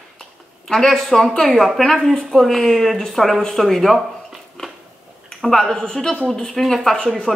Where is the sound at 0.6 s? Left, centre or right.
Centre.